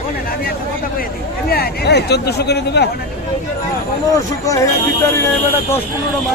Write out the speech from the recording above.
এই 1400 করে দেবে। 1500 কয়, হে দিতারি নাই বেটা, 10-15।